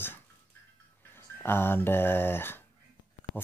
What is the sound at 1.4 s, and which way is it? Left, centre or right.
Speech, left.